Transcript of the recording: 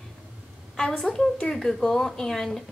I was looking through Google and